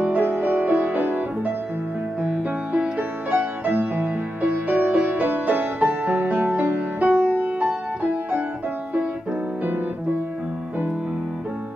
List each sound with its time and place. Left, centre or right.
0.0 s music: right